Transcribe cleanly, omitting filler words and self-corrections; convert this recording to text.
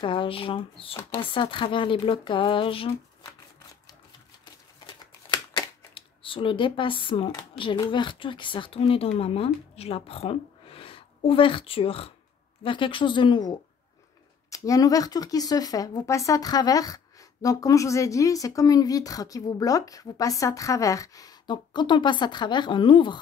Sur passer à travers les blocages. Sur le dépassement, j'ai l'ouverture qui s'est retournée dans ma main. Je la prends. Ouverture vers quelque chose de nouveau. Il y a une ouverture qui se fait. Vous passez à travers. Donc, comme je vous ai dit, c'est comme une vitre qui vous bloque. Vous passez à travers. Donc, quand on passe à travers, on ouvre.